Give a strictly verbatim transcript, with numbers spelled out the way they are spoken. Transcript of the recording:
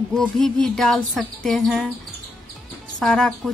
गोभी भी डाल सकते हैं, सारा कुछ।